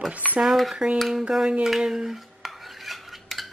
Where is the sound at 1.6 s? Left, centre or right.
Centre.